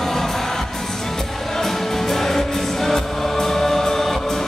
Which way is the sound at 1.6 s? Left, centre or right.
Centre.